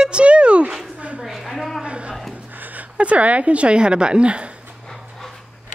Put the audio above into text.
At you. I don't know how to button. That's all right. I can show you how to button.